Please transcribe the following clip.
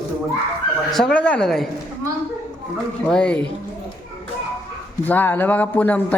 सगळं झालं काय? होय, झालं बघा पूनम.